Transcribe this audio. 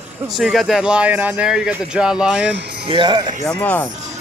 So you got that lion on there? You got the Jah Lion? Yeah. Yeah, man.